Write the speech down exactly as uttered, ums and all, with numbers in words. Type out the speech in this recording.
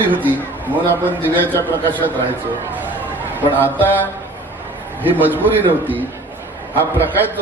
होती म्हणून आपण दिव्याच्या प्रकाशात राहायचो, पण आता ही मजबुरी नव्हती. हा प्रकाश.